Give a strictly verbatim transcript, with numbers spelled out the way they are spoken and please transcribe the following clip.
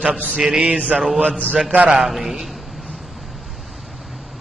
تبصرې ضرورت ذکر راغی.